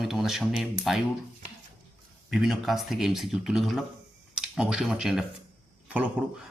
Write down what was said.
আমি তোমাদের সামনে বায়ুর বিভিন্ন কাজ থেকে এমসিকিউ তুলে ধরলাম। অবশ্যই আমার চ্যানেলটা ফলো করো।